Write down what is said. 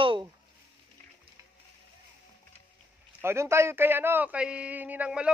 Oh, doon tayo kay ano, kay Ninang Malo.